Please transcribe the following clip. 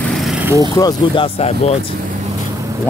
We'll cross go that side, but.